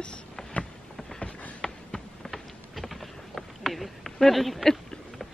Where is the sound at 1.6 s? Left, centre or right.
Centre.